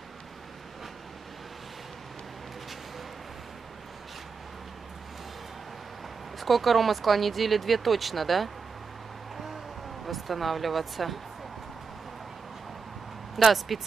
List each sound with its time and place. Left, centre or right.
6.4 s speech: centre
10.0 s speech: centre
13.4 s speech: centre